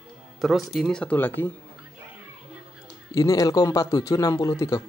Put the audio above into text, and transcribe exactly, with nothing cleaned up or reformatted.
Terus ini satu lagi. Ini elko empat tujuh enam puluh tiga.